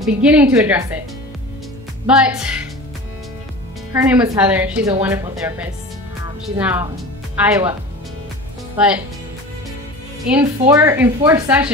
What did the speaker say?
Beginning to address it. But her name was Heather, and she's a wonderful therapist. She's now in Iowa. But in four sessions,